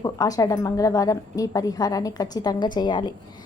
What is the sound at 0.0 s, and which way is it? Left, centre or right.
A woman's voice, centre.